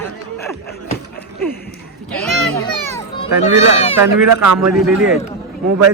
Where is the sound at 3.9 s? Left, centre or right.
Right.